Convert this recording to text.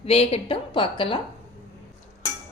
வேகட்டும், பார்க்கலாம்.